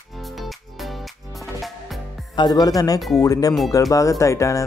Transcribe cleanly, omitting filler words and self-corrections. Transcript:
അതുപോലെ തന്നെ കൂടിന്റെ മുകൾ ഭാഗത്തായിട്ടാണ്